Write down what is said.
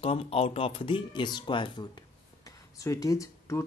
Come out of the square root. So it is 2.